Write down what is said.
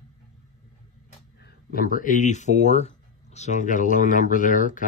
Number 84. So I've got a low number there.